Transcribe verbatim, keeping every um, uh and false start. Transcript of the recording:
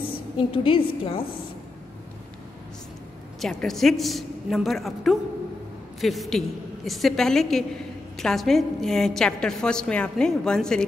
In today's class, chapter six, number up to fifty. इससे पहले के क्लास में चैप्टर फर्स्ट में आपने वन से।